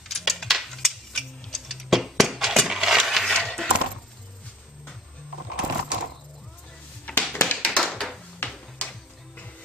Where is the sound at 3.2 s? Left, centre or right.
Centre.